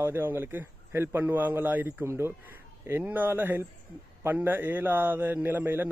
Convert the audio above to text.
அவங்களுக்கு ஹெல்ப் பண்ணுவாங்களா இருக்கும்டோ. என்னால் ஹெல்ப் பண்ண இயலாத நிலைமையில்.